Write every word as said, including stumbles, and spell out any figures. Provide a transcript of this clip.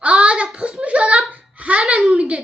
Ağaca pusmuş adam hemen onu.